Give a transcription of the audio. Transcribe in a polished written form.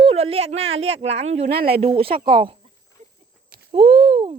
เราเรียกหน้าเรียกหลังอยู่นั่นแหละดุซะก่อ วู้